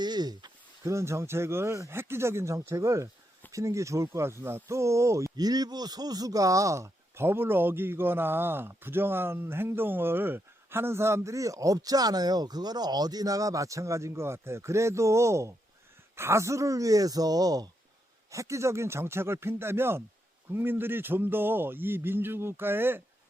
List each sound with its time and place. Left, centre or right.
0.0 s a sound: right
0.9 s a man's voice: right
5.4 s a man's voice: right
18.3 s a man's voice: right